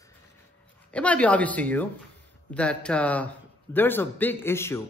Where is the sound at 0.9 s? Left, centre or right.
Centre.